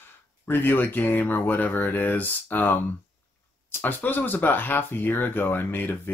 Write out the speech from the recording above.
review a game or whatever it is. I suppose it was about half a year ago I made a